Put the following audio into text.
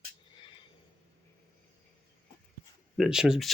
Verilişimiz.